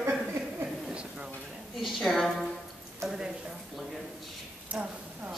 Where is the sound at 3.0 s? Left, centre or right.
Right.